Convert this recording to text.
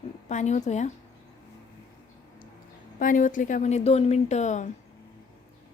पाणी ओतूया. पाणी ओतले का म्हणे 2 मिनटं.